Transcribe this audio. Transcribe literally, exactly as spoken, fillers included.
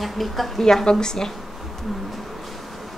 Diikat. Iya, bagusnya. Hmm.